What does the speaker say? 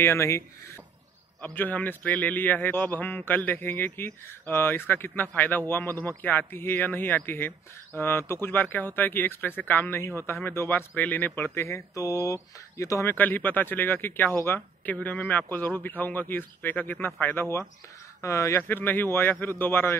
या नहीं। अब जो है हमने स्प्रे ले लिया है, तो अब हम कल देखेंगे कि इसका कितना फ़ायदा हुआ, मधुमक्खियाँ आती है या नहीं आती है। तो कुछ बार क्या होता है कि एक स्प्रे से काम नहीं होता, हमें दो बार स्प्रे लेने पड़ते हैं। तो ये तो हमें कल ही पता चलेगा कि क्या होगा। के वीडियो में मैं आपको ज़रूर दिखाऊंगा कि इस स्प्रे का कितना फ़ायदा हुआ या फिर नहीं हुआ, या फिर दोबारा।